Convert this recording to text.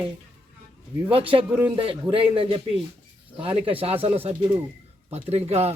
వివక్ష గురైందని చెప్పి స్థానిక శాసనసభ్యుడు పత్రికా.